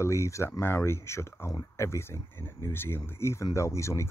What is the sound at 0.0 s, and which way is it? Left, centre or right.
Speech, left.